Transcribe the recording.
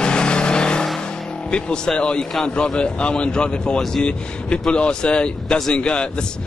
People say, oh, you can't drive it, I won't drive it if I was you. People all say, it doesn't go.